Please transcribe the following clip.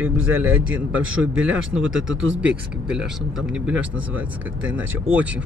Взяли один большой беляш, ну вот этот узбекский беляш, он там не беляш называется, как-то иначе. Очень